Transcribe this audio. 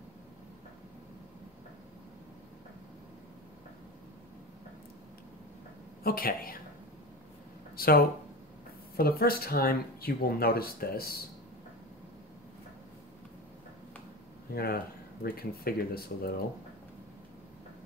Okay, so for the first time you will notice this. I'm going to reconfigure this a little.